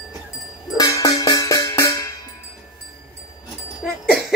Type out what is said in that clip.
(no speech)